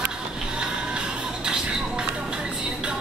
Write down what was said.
O teu estilo é tão crazy, é tão.